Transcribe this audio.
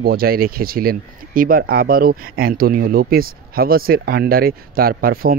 বজায় রেখেছিলেন। এবার আবারও অ্যান্তোনিও লোপেস হাবাসের আন্ডারে তার পারফরমেন্স।